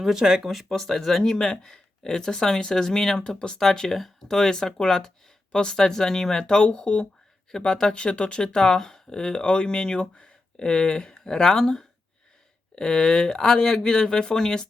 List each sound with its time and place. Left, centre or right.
0.2 s speech: right
0.7 s speech: centre; by 3.6 s left
3.6 s speech: centre
6.4 s speech: left
7.6 s speech: left
7.9 s speech: left